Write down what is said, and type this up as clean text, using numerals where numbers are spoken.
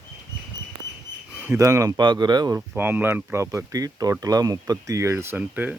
இதாங்க நம்ம பார்க்குற ஒரு farm land property. டோட்டலாக 37 சென்ட்டு.